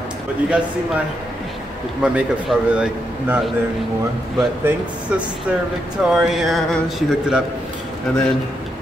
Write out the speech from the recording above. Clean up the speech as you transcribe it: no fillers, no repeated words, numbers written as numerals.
But you guys see my makeup's probably like not there anymore. But thanks, Sister Victoria. She hooked it up. And then